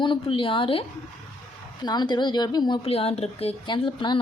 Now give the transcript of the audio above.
3.6, 460 divide by 3.6 இருக்குது. Cancel பண்ணால்.